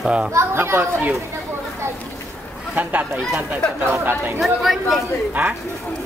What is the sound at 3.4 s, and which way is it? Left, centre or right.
Speech, right.